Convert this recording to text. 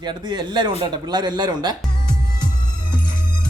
അടുത്ത് എല്ലാവരും ഉണ്ട് കേട്ടോ, പിള്ളേരെല്ലാവരും ഉണ്ട്.